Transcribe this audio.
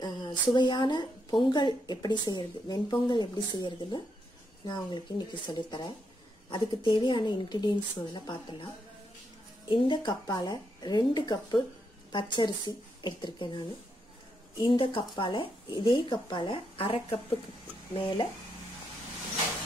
சுவையான பொங்கல் எப்படி செய்யறது, வெண்பொங்கல் எப்படி செய்யறதுன்னு நான் உங்களுக்கு இன்னைக்கு சொல்லித்தரேன். அதுக்கு தேவையான இன்க்ரீடியன்ட்ஸ் முதல்ல பார்த்தோம்னா, இந்த கப்பால் 2 கப்பு பச்சரிசி எடுத்திருக்கேன் நான். இந்த கப்பால், இதே கப்பால் அரை கப்புக்கு மேலே.